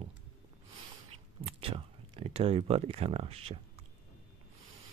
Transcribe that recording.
আচ্ছা, এটা এবার এখানে আসছে।